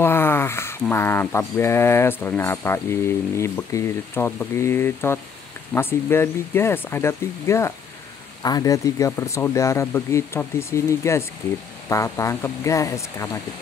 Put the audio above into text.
Wah, mantap guys. Ternyata ini bekicot, bekicot masih baby guys. Ada tiga bersaudara bekicot di sini guys. Kita tangkap guys, karena kita